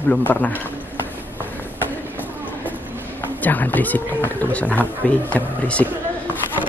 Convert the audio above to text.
Belum pernah. Jangan berisik, ada tulisan HP, jangan berisik.